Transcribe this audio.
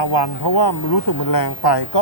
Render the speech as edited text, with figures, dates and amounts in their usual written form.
วัน เพราะว่ารู้สึกมันแรงไปก็